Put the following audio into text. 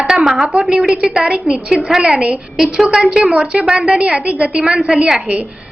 आता महापौर निवडीची तारीख निश्चित झाल्याने इच्छुकांची मोर्चे बांधणी अधिक गतिमान झाली आहे.